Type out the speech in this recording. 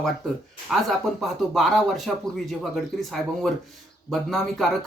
वाटतं. आज आपण पाहतो 12 वर्षापूर्वी जेव्हा गडकरी साहेबांवर बदनामीकारक